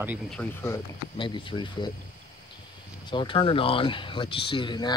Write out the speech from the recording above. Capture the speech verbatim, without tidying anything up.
Not even three foot, maybe three foot. So I'll turn it on, let you see it in action.